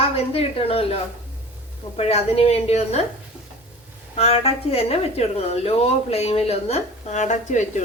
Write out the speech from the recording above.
വെന്ത് കിട്ടണമല്ലോ. അപ്പോഴതിന് വേണ്ടി ഒന്ന് അടച്ച് തന്നെ വെച്ച് കൊടുക്കണം. ലോ ഫ്ലെയിമിലൊന്ന് അടച്ച് വെച്ച്.